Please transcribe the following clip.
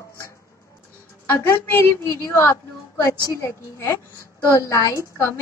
अगर मेरी वीडियो आप लोगों को अच्छी लगी है तो लाइक, कमेंट।